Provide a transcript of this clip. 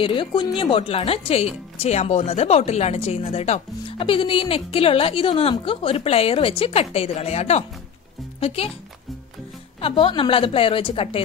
ഒരു കുഞ്ഞു ബോട്ടിലാണ് ചെയ്യാൻ പോകുന്നത്, ബോട്ടിലാണ് ചെയ്യുന്നത് കേട്ടോ. അപ്പോൾ ഇതിന്റെ ഈ നെക്കിലുള്ള ഇതൊന്ന് നമുക്ക് ഒരു പ്ലെയർ വെച്ച് കട്ട് ചെയ്ത് കളയാം കേട്ടോ. ഓക്കെ, അപ്പോൾ നമ്മളത് പ്ലെയർ വെച്ച് കട്ട് ചെയ്ത്.